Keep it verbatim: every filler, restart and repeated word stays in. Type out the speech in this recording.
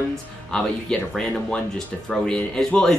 Uh, but you can get a random one just to throw it in, as well as